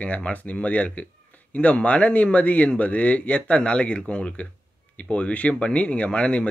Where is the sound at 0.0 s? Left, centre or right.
Left.